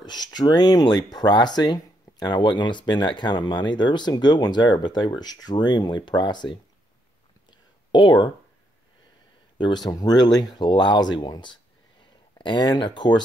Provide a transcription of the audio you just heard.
Extremely pricey, and I wasn't going to spend that kind of money. There were some good ones there, but they were extremely pricey. Or there were some really lousy ones. And of course,